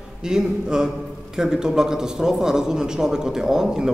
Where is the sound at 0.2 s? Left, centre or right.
Centre.